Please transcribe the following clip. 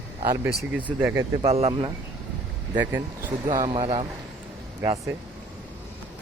আর বেশি কিছু দেখাতে পারলাম না। দেখেন শুধু আমার আম গাছে।